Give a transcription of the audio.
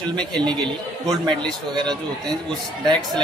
में खेलने के लिए गोल्ड मेडलिस्ट वगैरह जो होते हैं वो डायरेक्ट।